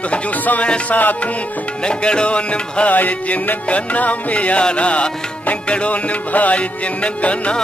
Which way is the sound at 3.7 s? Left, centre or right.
Left.